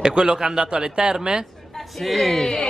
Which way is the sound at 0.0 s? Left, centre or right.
Right.